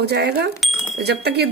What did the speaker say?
हो जाएगा। तो जब तक ये